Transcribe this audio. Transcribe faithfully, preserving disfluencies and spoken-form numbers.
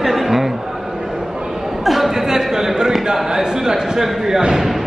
Mm. To ti je teško, jer je prvi dan, ajde sutra ćeš sve biti jači.